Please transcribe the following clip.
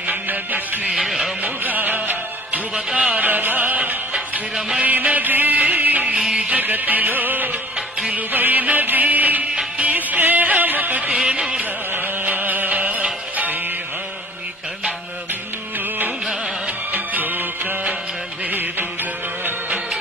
నది స్నేహమురా, ధృవతారలా స్థిరమైనది ఈ జగతిలో విలువైనది ఈ స్నేహమొకటేనురా. స్నేహాని కన్న లోకాన లేదురా.